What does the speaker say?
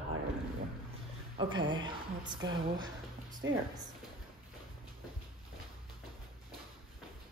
Higher than you. Okay, let's go upstairs.